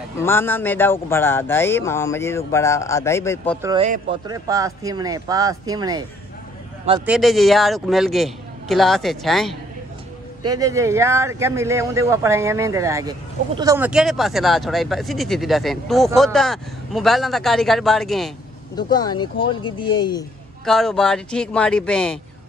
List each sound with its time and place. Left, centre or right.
0.2 s speech: centre
3.6 s speech: centre
7.1 s speech: centre
10.4 s speech: centre
18.8 s speech: centre
20.6 s speech: centre